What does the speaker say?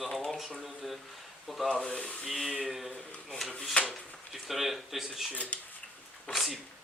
Загалом, що люди подали, і, ну, вже більше 1500 осіб.